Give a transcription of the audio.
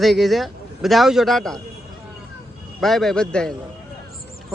થઈ ગઈ છે. બધા આવજો, ટાટા બાય બાય બધા એને.